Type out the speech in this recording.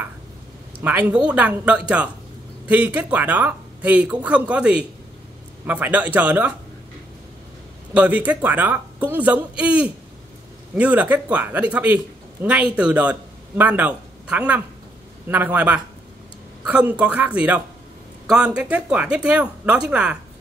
Mà anh Vũ đang đợi chờ thì kết quả đó thì cũng không có gì mà phải đợi chờ nữa, bởi vì kết quả đó cũng giống y như là kết quả giám định pháp y ngay từ đợt ban đầu tháng 5 năm 2023, không có khác gì đâu. Còn cái kết quả tiếp theo đó chính là